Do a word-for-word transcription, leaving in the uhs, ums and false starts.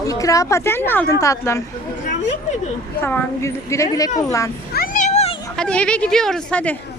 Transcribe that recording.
İkra, paten mi aldın tatlım? Tamam, güle güle kullan. Hadi eve gidiyoruz hadi.